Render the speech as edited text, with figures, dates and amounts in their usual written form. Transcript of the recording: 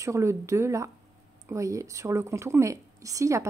Sur le 2 là, vous voyez, sur le contour, mais ici il n'y a pas.